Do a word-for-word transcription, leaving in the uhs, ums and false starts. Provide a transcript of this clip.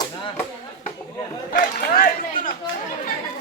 না।